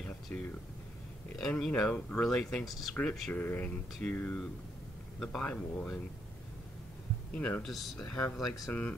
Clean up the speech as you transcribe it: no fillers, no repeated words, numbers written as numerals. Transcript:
Have to, and you know, relate things to Scripture and to the Bible, and you know, just have like some